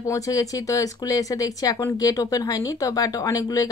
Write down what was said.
পৌঁছে গেছি। তো স্কুলে এসে দেখছি এখন গেট ওপেন হয়নি, তো বাট অনেকগুলোই।